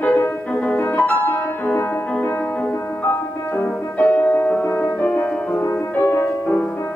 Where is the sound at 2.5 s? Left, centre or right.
Left.